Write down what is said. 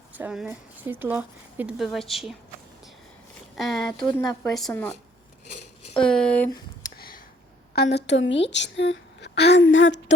Це вони світловідбивачі. Тут написано анатомічне.